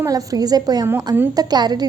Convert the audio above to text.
అలా ఫ్రీజ్ అయిపోయాము, అంత క్లారిటీ.